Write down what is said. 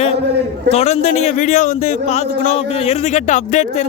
தொடர்ந்து நீங்கள் வீடியோ வந்து பார்த்துக்கணும் அப்படின்னு எருதுகட்டு அப்டேட்.